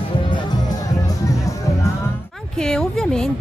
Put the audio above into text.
Anche ovviamente.